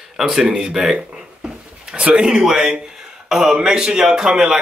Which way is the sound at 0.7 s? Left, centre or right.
Centre.